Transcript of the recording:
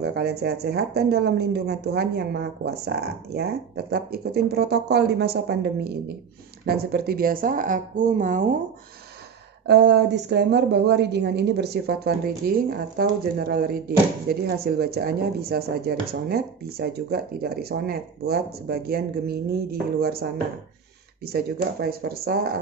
Kalian sehat-sehat dan dalam lindungan Tuhan Yang Maha Kuasa ya. Tetap ikutin protokol di masa pandemi ini. Dan seperti biasa aku mau disclaimer bahwa readingan ini bersifat fun reading atau general reading. Jadi hasil bacaannya bisa saja resonate, bisa juga tidak resonate buat sebagian Gemini di luar sana. Bisa juga vice versa.